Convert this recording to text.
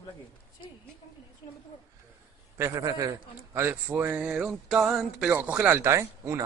Sí, Espera, espera, espera. A ver, fueron tan... Pero coge la alta, ¿eh? Una.